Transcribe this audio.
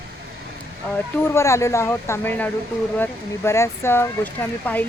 टूरवर आलेलो आहोत, तामिळनाडू टूरवर, आणि बऱ्याच गोष्टी आम्ही पाहिल्या.